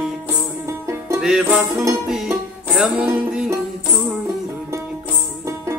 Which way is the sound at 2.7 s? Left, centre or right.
Centre.